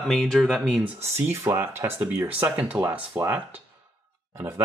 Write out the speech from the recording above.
Major, that means C flat has to be your second to last flat. And if